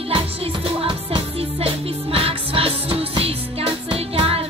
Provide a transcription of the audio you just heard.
Vielleicht stehst du auf sexy Selfies, magst, was du siehst, ganz egal.